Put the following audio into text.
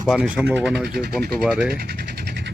পানির সম্ভাবনা হয়েছে পর্যন্ত বাড়ে।